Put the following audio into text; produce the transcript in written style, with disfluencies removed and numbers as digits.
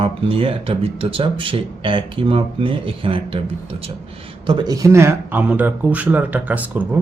মাপ নিয়ে একটা বৃত্তচাপ, সেই একই মাপ নিয়ে এখানে একটা বৃত্তচাপ। তবে এখানে আমরা কৌশলের একটা কাজ করব।